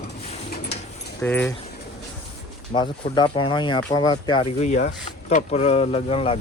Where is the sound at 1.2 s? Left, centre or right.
Centre.